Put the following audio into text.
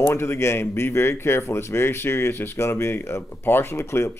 Going to the game, be very careful. It's very serious. It's going to be a partial eclipse.